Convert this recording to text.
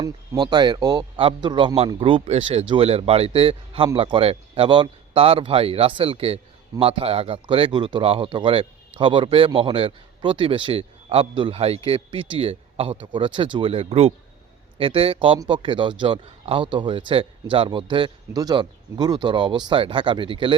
মোতায়ের ও Abdur Rahman group এসে জুয়েলের বাড়িতে হামলা করে এবং তার ভাই রাসেলকে মাথায় আঘাত করে গুরুতর আহত করে। খবর পেয়ে মোহনের প্রতিবেশী আব্দুল হাইকে পিটিয়ে আহত করেছে জুয়েলের গ্রুপ। এতে কমপক্ষে 10 জন আহত হয়েছে, যার মধ্যে দুজন গুরুতর অবস্থায় ঢাকা মেডিকেলে।